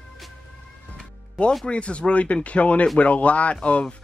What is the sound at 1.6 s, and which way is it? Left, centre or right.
Speech, left.